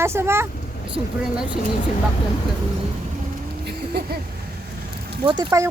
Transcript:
Aso mo? Siyempre may sinisimba ko yung permi. Buti pa yung